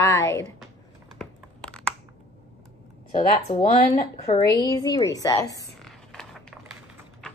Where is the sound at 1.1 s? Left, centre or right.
Centre.